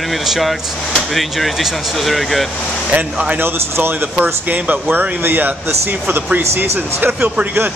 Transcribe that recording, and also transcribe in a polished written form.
With the Sharks, with injuries, this one feels really good. And I know this was only the first game, but wearing the C for the preseason, it's going to feel pretty good.